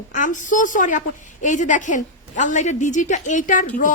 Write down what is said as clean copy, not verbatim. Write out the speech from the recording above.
I am so sorry আপু। এই যে দেখেন, আল্লাহ, এটা ডিজিটাল, এইটার।